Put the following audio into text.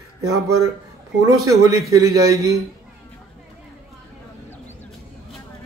यहाँ पर फूलों से होली खेली जाएगी।